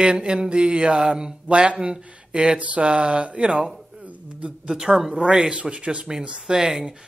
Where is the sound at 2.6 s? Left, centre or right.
Right.